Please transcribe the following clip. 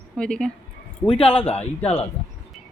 ওইদিকে। ওইটা আলাদা, এইটা আলাদা।